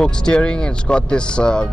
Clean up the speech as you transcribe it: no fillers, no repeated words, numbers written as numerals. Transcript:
Steering, and it's got this